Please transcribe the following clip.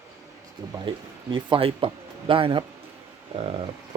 กิกะไบต์มีไฟปรับได้นะครับ